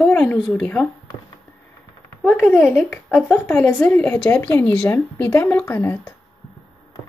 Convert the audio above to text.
فور نزولها، وكذلك الضغط على زر الإعجاب يعني j'aime لدعم القناة.